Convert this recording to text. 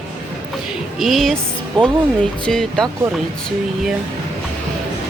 І з полуницею та корицею є.